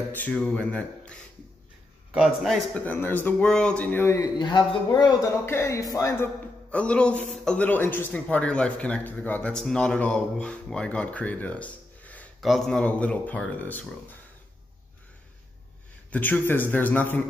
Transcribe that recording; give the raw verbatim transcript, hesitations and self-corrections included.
To, and that God's nice, but then there's the world, you know, you, you have the world, and okay, you find a, a little a little interesting part of your life connected to God. That's not at all why God created us. God's not a little part of this world. The truth is, there's nothing